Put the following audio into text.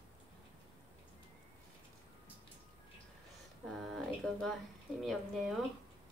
아, 이거가 힘이 없네요.